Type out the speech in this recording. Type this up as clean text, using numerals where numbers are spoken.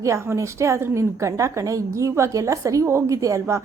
ಅವನೆಷ್ಟೇ ಆದರೂ ನಿನ್ನ ಗಂಡ ಕಣೆ, ಇವಾಗೆಲ್ಲ ಸರಿ ಹೋಗಿದೆ ಅಲ್ವಾ?